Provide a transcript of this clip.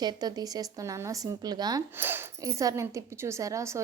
చేత్తో తీసేస్తున్నాను సింపుల్గా. ఈసారి నేను తిప్పి చూసారా. సో.